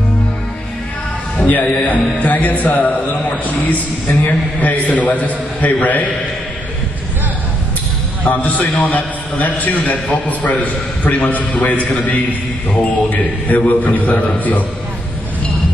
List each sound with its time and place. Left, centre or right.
1.5 s a man's voice: left
8.2 s a man's voice: left